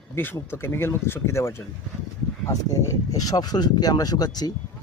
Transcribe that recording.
বিষমুক্ত, কেমিক্যাল মুক্ত শুটকি দেওয়ার জন্য। আজকে এই সব শুটকি আমরা শুকাচ্ছি।